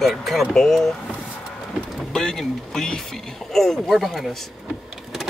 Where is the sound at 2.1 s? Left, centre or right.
Centre.